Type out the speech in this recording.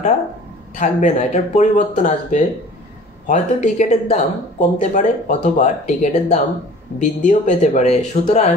থাকবে না, এটার পরিবর্তন আসবে। হয়তো টিকিটের দাম কমতে পারে অথবা টিকিটের দাম বৃদ্ধিও পেতে পারে। সুতরাং।